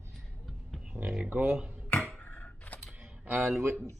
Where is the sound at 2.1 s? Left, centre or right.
Left.